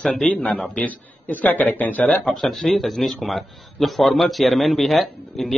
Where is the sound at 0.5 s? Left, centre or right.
Left.